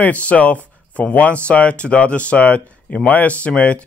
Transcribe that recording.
Itself from one side to the other side, in my estimate,